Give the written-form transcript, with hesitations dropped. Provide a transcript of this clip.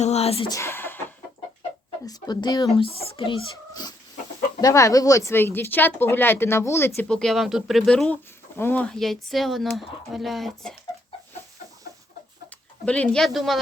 Лазить. Зараз подивимось скрізь. Давай, виводь своїх дівчат, погуляйте на вулиці, поки я вам тут приберу. О, яйце воно валяється. Блін, я думала.